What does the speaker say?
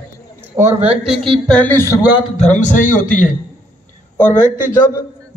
और व्यक्ति की पहली शुरुआत धर्म से ही होती है। और व्यक्ति जब